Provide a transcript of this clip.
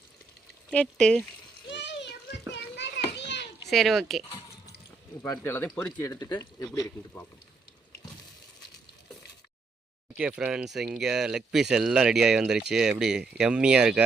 8. சரி, ஓகே. இப்போ அடுத்து எல்லாத்தையும் பொரிச்சு எடுத்துட்டு எப்படி இருக்குன்ட்டு பார்ப்போம். ஓகே ஃப்ரெண்ட்ஸ், இங்கே லெக் பீஸ் எல்லாம் ரெடியாகி வந்துருச்சு. எப்படி எம்மியாக இருக்கா?